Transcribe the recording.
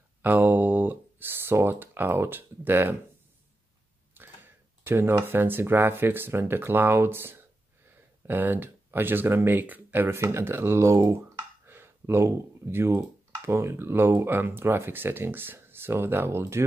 I'll sort out the turn off fancy graphics, render clouds, and I'm just gonna make everything at low graphic settings. So that will do.